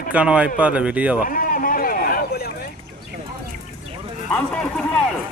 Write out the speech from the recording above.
வாய்ப்பா இல்லை வெளியவா?